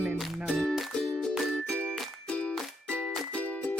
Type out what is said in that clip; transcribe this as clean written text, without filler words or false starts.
నేనున్నాను.